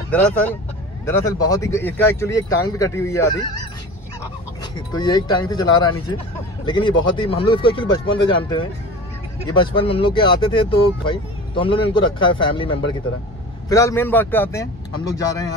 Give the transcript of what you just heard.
दरअसल बहुत ही इसका एक्चुअली एक टांग भी कटी हुई है आधी, तो ये एक टांग से चला रहा है नीचे। लेकिन ये बहुत ही, हम लोग इसको एक्चुअली बचपन से जानते हैं। ये बचपन में हम लोग के आते थे तो भाई, तो हम लोग ने इनको रखा है फैमिली मेम्बर की तरह। फिलहाल मेन बात पे आते हैं, हम लोग जा रहे हैं।